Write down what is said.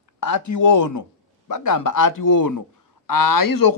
Ati woono bagamba ati woono ayinza.